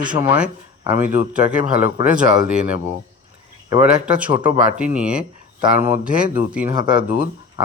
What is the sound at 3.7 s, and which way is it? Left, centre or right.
Speech, centre.